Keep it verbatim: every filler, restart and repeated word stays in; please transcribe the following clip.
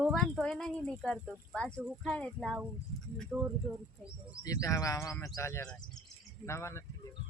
ધોવાનું તો એ નહીં નીકળતું, પાછું હુખાય ને એટલે આવું ધોરું ધોરું થઈ જાય. એ તો હવે આમાં અમે ચાલ્યા રાખે, નવા નથી લેવા.